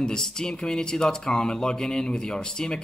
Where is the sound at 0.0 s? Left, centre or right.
Centre.